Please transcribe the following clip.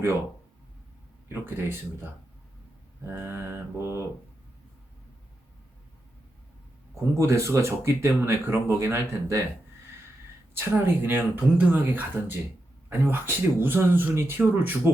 고려 이렇게 되어 있습니다. 뭐 공고 대수가 적기 때문에 그런 거긴 할 텐데 차라리 그냥 동등하게 가든지 아니면 확실히 우선순위 TO를 주고.